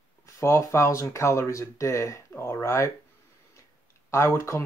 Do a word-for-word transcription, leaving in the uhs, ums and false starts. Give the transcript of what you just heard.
four thousand calories a day, all right, I would